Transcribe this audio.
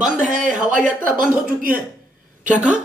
बंद है, हवाई यात्रा बंद हो चुकी है। क्या कहा?